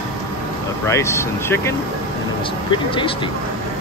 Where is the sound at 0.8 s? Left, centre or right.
Centre.